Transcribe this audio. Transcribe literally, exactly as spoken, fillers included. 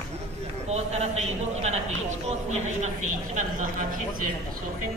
コース争い動きはなくいちコースに入りますいちばんのはちつ初戦。